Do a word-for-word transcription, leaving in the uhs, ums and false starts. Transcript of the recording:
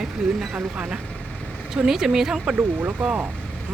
พื้นนะคะ ลูกค้านะ ชุดนี้จะมีทั้งประดู่แล้วก็